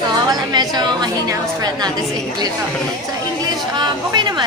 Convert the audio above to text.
So, wala, medyo mahina ang strength natin sa English. Sa English, okay naman.